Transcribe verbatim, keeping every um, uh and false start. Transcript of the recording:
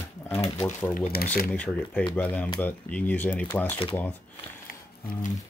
I don't work for Woodland Scenics or get paid by them, but you can use any plaster cloth. Um,